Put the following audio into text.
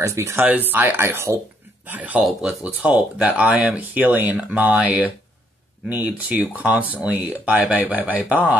Because I hope, let's hope that I am healing my need to constantly buy, buy, buy, buy, buy.